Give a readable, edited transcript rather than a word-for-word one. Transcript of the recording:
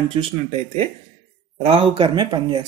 చూసినట్టయితే రాహు కర్మే పనిచేస్తుంది.